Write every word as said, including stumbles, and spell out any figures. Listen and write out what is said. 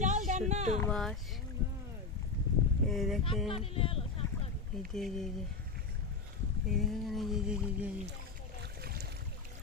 ছোট্ট মাছ, এই দেখেন, এই যে এই যে এই যে এই দেখেন, এই যে এই যে, এই যে, এই যে।